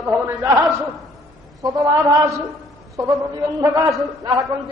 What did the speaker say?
ହେବ ନାହିଁ। ଯାହା ଆସୁ, ଶତ ବାଧା ଆସୁ, ଶତ ପ୍ରତିବନ୍ଧକ ଆସୁ, ଯାହା କହନ୍ତି।